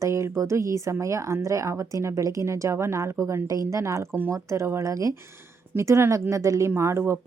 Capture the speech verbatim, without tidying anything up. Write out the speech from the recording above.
ಹೇಳ್ಬೋದು. ಈ ಸಮಯ ಅಂದರೆ ಆವತ್ತಿನ ಬೆಳಗಿನ ಜಾವ ನಾಲ್ಕು ಗಂಟೆಯಿಂದ ನಾಲ್ಕು ಮೂವತ್ತರ ಒಳಗೆ ಮಿಥುನ ಲಗ್ನದಲ್ಲಿ ಮಾಡುವ.